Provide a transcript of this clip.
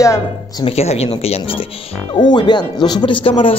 Ya se me queda viendo que ya no esté. Uy, vean, los sobres cámaras.